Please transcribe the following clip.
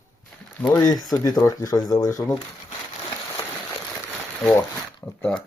Ну і собі трошки щось залишу. Ну. О, отак.